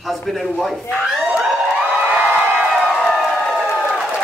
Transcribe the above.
Husband and wife.